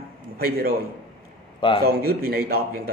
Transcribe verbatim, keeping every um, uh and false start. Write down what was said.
ម្ភៃភាគរយ សងយឺតពិន័យដប់អញ្ចឹងទៅ។